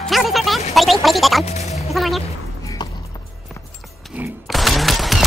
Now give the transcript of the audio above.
Malibu's hurt bad. 33, 1 HP, dead, got him. There's one more in here.